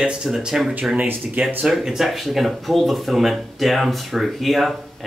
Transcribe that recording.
Gets to the temperature it needs to get to, it's actually going to pull the filament down through here.